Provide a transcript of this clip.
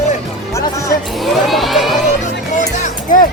Last chance.